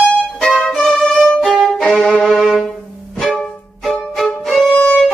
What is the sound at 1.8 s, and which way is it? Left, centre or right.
Violin, centre.